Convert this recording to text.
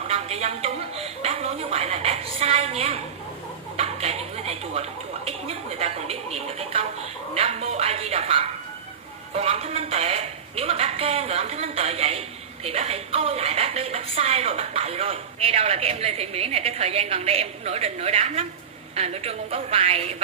Đồng cho dân chúng. Bác nói như vậy là bác sai nha. Tất cả những người thầy chùa trong chùa ít nhất người ta còn biết niệm được cái câu Nam Mô A Di Đà Phật. Còn ông Thích Minh Tuệ, nếu mà bác ca ngợi ông Thích Minh Tuệ vậy thì bác hãy coi lại bác đi, bác sai rồi, bác bậy rồi. Ngay đâu là cái em Lê Thị Miễn này, cái thời gian gần đây em cũng nổi đình nổi đám lắm. Lữ Trương cũng có vài.